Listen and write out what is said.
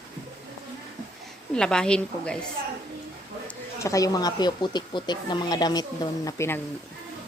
Labahin ko, guys. Tsaka yung mga putik-putik na mga damit doon na pinag.